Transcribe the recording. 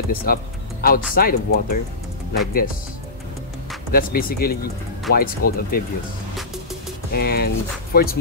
This up outside of water like this. That's basically why it's called amphibious. And for its